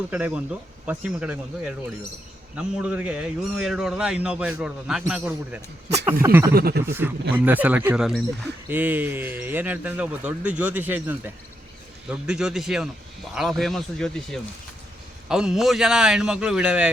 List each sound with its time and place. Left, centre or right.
0.1 s a man's voice: centre
6.5 s speech: right
6.8 s a man's voice: centre